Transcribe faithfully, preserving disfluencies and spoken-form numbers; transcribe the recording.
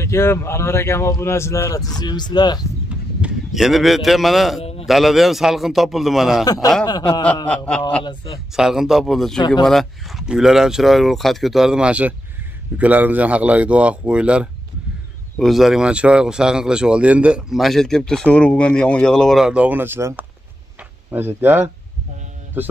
Alaykum, Anvar akam obunachilari, tuzukmisizlar? Endi bu yerda mana dalada ham salqin topildi mana, ha? Xudo xohlasa. Salqin topildi, chunki mana uylar ham chiroyli bo'lib qad ko'tardi. Mana shu ukalarimiz ham haqlariga duo qilib qo'yinglar. O'zlari mana chiroyli qilib salqin qilishib oldi. Endi mana shu yerga bitta so'ri bo'lganda yomon yig'lab yuborardi obunachilar. Mana shu yerga.